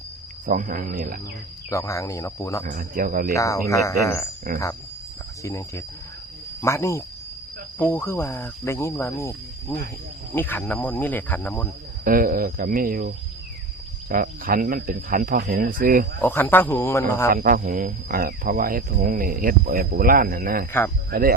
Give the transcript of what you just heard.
สองหางนี่แหละ สองหางนี่เนาะปู่เนาะ เกี่ยวกับเลข 9 นิมิตเด้นี่ 5 5ครับ 417 มานี่ปู่คือว่าได้ยินว่ามีขันน้ำมนต์ มีเลขขันน้ำมนต์ เออ ก็มีอยู่ ก็ขันมันเป็นขันพระหงส์ซื่อ โอ้ ขันพระหงส์มันบ่ครับ ขันพระหงส์ เพราะว่าเฮ็ดหงส์นี่เฮ็ดแบบโบราณน่ะนะ ครับ ก็ได้